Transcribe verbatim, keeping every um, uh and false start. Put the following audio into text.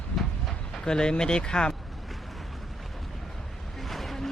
ก็เลยไม่ได้ข้าม